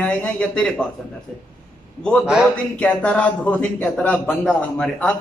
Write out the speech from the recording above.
आए हैं या तेरे पास है पैसे। वो 2 दिन कहता रहा, 2 दिन कहता रहा, बंदा हमारे।